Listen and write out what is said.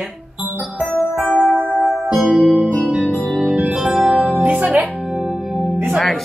Decent, eh? Decent. Nice.